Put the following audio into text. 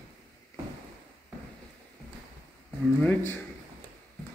All right.